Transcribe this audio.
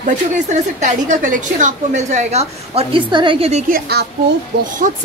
बच्चों के इस तरह से टैडी का कलेक्शन आपको मिल जाएगा। और इस तरह के देखिए आपको बहुत।